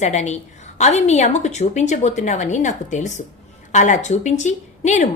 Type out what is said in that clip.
అవి మీ అమ్మకు చూపించబోతున్నావని నాకు తెలుసు. అలా చూపించి నేను